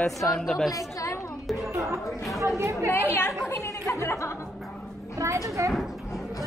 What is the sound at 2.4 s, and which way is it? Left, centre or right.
Speech, right.